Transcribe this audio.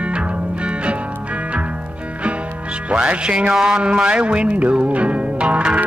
Splashing on my window.